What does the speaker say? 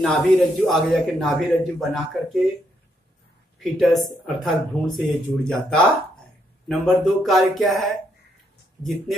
नाभि रज्जु आगे जाके नाभि रज्जु बना करके फीटस अर्थात भ्रूण से ये जुड़ जाता है। नंबर 2 कार्य क्या है? जितने